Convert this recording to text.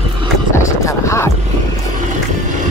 It's actually kind of hot.